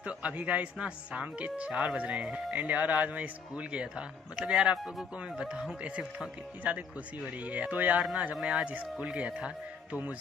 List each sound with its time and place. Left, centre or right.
0.0 s speech: centre